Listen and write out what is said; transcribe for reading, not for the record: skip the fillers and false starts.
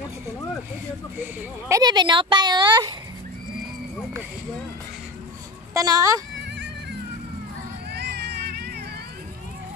Peb thiaj pem no pais os. Tam no.